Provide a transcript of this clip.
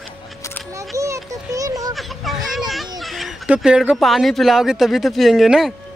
लगी है तो पी लो, नहीं लगी है तो। तो पेड़ को पानी पिलाओगे तभी तो पियेंगे ना।